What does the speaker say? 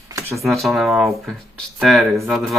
Przeznaczone małpy. 4 za 2.